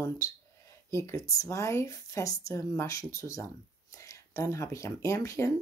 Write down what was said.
Und häkel zwei feste Maschen zusammen. Dann habe ich am Ärmchen